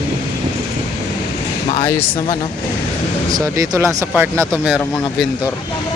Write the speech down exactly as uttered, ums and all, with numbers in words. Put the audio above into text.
Maayos naman, no? So dito lang sa part na to merong mga vendor.